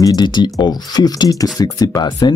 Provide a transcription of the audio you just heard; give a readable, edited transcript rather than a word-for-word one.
Humidity of 50 to 60%.